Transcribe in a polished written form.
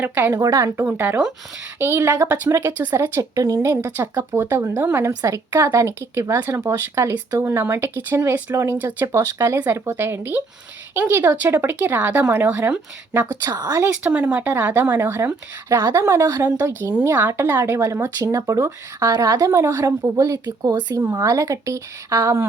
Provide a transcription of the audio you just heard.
మిరపకాయని కూడా అంటూ ఉంటారు. ఇలాగ పచ్చిమిరపకాయ చూసారా, చెట్టు నిండా ఎంత చక్క పూత ఉందో. మనం సరిగ్గా దానికి ఇవ్వాల్సిన పోషకాలు ఇస్తూ ఉన్నామంటే కిచెన్ వేస్ట్లో నుంచి వచ్చే పోషకాలే సరిపోతాయండి. ఇంక ఇది వచ్చేటప్పటికి రాధా మనోహరం. నాకు చాలా ఇష్టం అనమాట రాధా మనోహరం. రాధా మనోహరంతో ఎన్ని ఆటలు ఆడేవాళ్ళమో చిన్నప్పుడు. ఆ రాధా మనోహరం పువ్వులు కోసి మాల కట్టి ఆ.